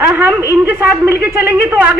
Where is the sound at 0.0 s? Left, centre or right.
Centre.